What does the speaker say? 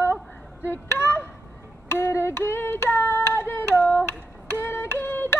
Tika, diddy, dido, diddy.